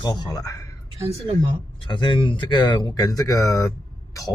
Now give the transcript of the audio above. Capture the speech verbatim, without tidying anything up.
搞好了，全身的毛。全身这个，我感觉这个。